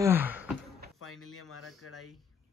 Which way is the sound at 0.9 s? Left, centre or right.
Left.